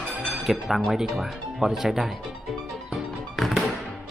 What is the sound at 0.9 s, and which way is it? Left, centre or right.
Speech, centre.